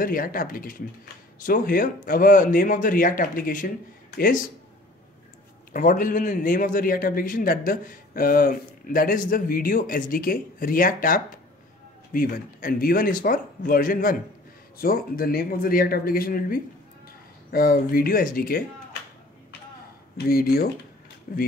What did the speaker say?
React application. So here our name of the React application is, what will be the name of the React application? That is the VideoSDK React app v1, and v1 is for version 1. So the name of the React application will be Video SDK, Video.